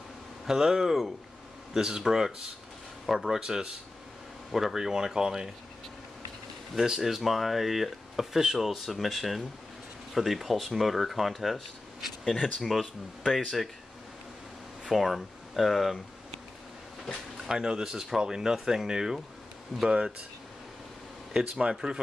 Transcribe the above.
Hello, this is Brooks, or Brooxis, whatever you want to call me. This is my official submission for the Pulse Motor Contest in its most basic form. I know this is probably nothing new, but it's my proof